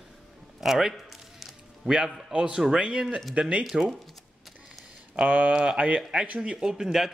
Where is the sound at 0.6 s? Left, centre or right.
Centre.